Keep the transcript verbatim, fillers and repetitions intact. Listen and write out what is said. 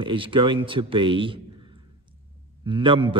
Is going to be numbers.